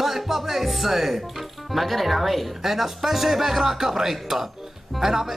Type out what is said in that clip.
È proprio. Ma che è una pecora? È una specie di pecora a capretta. È una